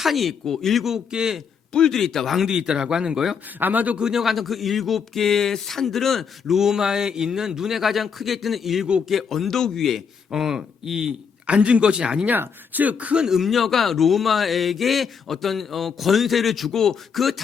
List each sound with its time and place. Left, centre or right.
0.0 s speech: centre
0.9 s a man's voice: centre
1.9 s speech: centre
2.3 s a man's voice: centre
3.6 s speech: right
3.9 s speech: centre
6.5 s a man's voice: centre
10.3 s a man's voice: centre
11.4 s speech: right
12.3 s speech: right
13.1 s a man's voice: centre
13.4 s speech: centre